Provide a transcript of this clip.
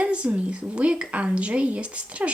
Jeden z nich, wujek Andrzej, jest strażakiem.